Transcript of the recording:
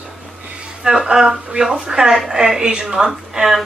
So we also had Asian Month, and